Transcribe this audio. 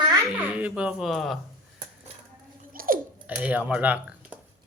এ বাবা, এই আমার রাখ।